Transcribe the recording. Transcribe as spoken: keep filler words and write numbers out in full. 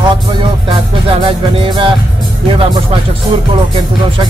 Hat vagyok, tehát közel negyven éve. Nyilván most már csak szurkolóként tudom segíteni.